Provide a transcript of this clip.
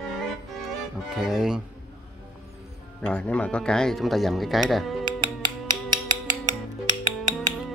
Ok. Rồi nếu mà có cái thì chúng ta dầm cái cái ra.